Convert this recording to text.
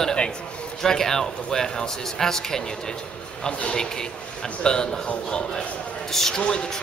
Thanks. Drag it out of the warehouses, as Kenya did, under Leakey, and burn the whole lot of it. Destroy the